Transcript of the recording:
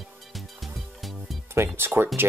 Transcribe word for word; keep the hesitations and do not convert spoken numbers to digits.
Let's make him squirt J.